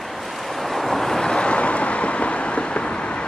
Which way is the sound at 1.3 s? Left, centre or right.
Left.